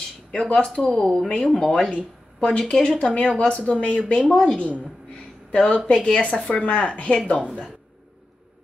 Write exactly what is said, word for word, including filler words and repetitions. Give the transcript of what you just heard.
Eu gosto meio mole. Pão de queijo também eu gosto do meio bem molinho. Então eu peguei essa forma redonda.